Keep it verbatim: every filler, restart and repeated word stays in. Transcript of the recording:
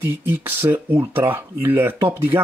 X Ultra, il top di gamma.